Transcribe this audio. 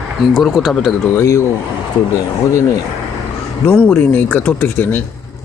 5、6個食べたけど、栄養それで、ほいでね、どんぐりね、一回取ってきてね。